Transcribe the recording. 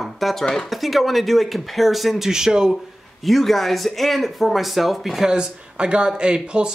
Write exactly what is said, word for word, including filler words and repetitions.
That's right. I think I want to do a comparison to show you guys and for myself, because I got a Pulsar.